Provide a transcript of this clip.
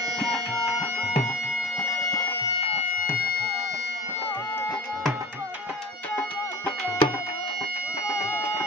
(no speech)